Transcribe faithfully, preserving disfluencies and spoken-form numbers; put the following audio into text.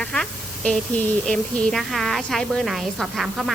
นะคะ เอ ที เอ็ม ที นะคะ ใช้เบอร์ไหนสอบถามเข้ามา